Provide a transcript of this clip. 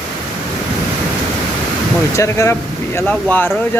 मग विचार करा, याला वारं.